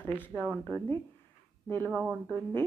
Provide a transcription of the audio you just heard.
ఫ్రెష్గా ఉంటుంది, నిల్వ ఉంటుంది.